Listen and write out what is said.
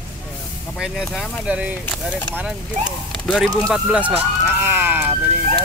Kepengennya saya mah dari kemarin begitu. 2014, Pak. Nah, feeling saya.